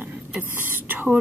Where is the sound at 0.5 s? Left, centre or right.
Right.